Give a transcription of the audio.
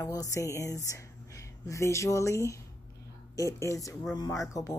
I will say is visually, it is remarkable.